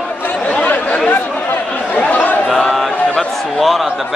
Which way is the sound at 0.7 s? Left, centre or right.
Left.